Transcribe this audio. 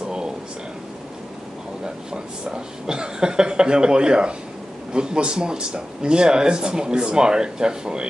And all that fun stuff. Yeah, well, yeah. But smart stuff. Yeah, it's really. Smart, definitely.